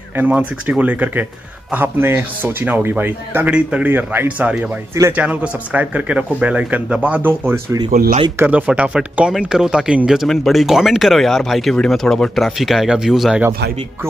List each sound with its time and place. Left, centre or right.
0.1 s a man's voice: right
3.4 s speech: centre
3.9 s a man's voice: right; by 10.2 s centre
10.2 s speech: centre